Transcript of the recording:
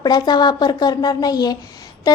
कपड्याचा वापर करणार नाही आहे. तर.